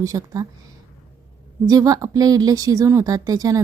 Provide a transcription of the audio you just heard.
शकता. जेव्हा आपल्या इडल्या शिजून होतात त्याच्यानंतर.